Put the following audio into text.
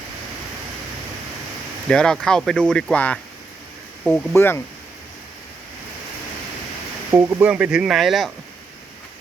เดี๋ยวเราเข้าไปดูดีกว่า ปูกระเบื้อง ปูกระเบื้องไปถึงไหนแล้ว